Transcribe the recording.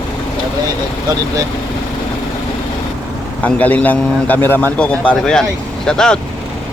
Pre, ikaw din, pre. Ang galing ng cameraman ko, kumpare ko yan. Shout out!